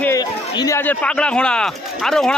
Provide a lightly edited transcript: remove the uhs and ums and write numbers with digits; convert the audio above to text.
ইলিয়াজের পাগড়া ঘোড়া, আরও ঘোড়া।